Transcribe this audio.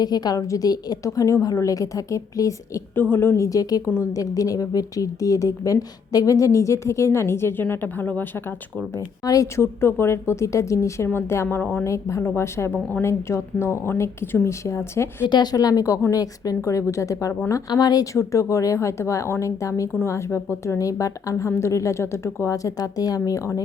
দেখে কারোর যদি এতখানিও ভালো লেগে থাকে, প্লিজ একটু হলেও নিজেকে কোনো একদিন এভাবে ট্রিট দিয়ে দেখবেন। দেখবেন যে নিজে থেকে না নিজের জন্য একটা ভালোবাসা কাজ করবে। আমার এই ছোট্ট ঘরের প্রতিটা জিনিসের মধ্যে আমার অনেক ভালোবাসা এবং অনেক যত্ন, অনেক কিছু মিশে আছে, যেটা আসলে আমি কখনো এক্সপ্লেন করে বোঝাতে পারবো না। আমার এই ছোট্ট ঘরে হয়তো বা অনেক দামি কোনো আসবাবপত্র নেই, বাট আলহামদুলিল্লাহ যতটুকু আছে তাতেই আমি অনেক।